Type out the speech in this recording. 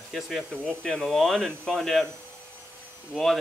Guess we have to walk down the line and find out why.